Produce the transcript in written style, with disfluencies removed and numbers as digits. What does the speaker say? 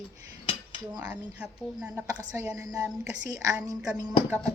Yung aming hapunan. Napakasaya na namin kasi anim kaming magkapatid.